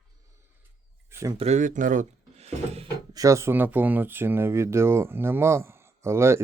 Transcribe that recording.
Всім привіт, народ. Часу на повноцінне відео нема, але.